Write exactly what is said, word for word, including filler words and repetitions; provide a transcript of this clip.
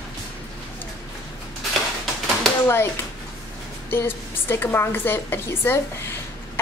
They're like, they just stick them on because they have adhesive.